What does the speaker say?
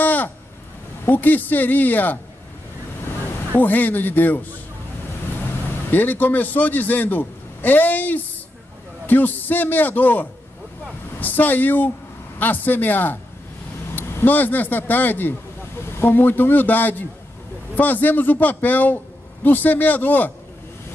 O que seria o reino de Deus. Ele começou dizendo: eis que o semeador saiu a semear. Nós, nesta tarde, com muita humildade, fazemos o papel do semeador.